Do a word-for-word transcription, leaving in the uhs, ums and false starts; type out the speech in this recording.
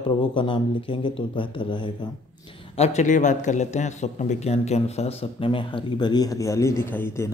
प्रभु का नाम लिखेंगे तो बेहतर रहेगा। अब चलिए बात कर लेते हैं स्वप्न विज्ञान के अनुसार सपने में हरी भरी हरियाली दिखाई देना।